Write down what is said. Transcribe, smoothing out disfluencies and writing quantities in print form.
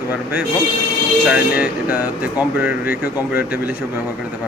পারবে এবং চাইলে এটাতে কম্পিউটার রেখে কম্পিউটার টেবিল হিসেবে ব্যবহার করতে পারবে।